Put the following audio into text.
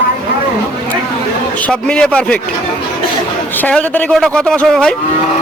সব মিলিয়ে পারফেক্ট। শাহিওয়াল জাতের এই গরুটা কত মাস হবে ভাই?